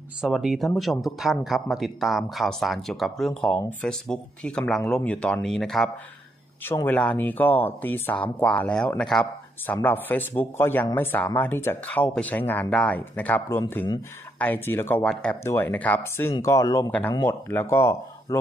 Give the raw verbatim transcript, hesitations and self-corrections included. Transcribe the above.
สวัสดีท่านผู้ชมทุกท่านครับมาติดตามข่าวสารเกี่ยวกับเรื่องของ Facebook ที่กำลังล่มอยู่ตอนนี้นะครับ ช่วงเวลานี้ก็ตีสามกว่าแล้วนะครับสำหรับ Facebook ก็ยังไม่สามารถที่จะเข้าไปใช้งานได้นะครับรวมถึง ไอ จี แล้วก็ WhatsApp ด้วยนะครับซึ่งก็ล่มกันทั้งหมดแล้วก็